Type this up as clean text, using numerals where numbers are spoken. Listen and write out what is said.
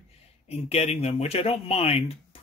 and getting them, which I don't mind.